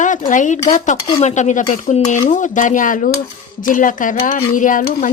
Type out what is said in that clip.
లైట్గా తక్కువ మంట మీద పెట్టుకుని నేను ధనియాలు, జీలకర్ర, మిరియాలు.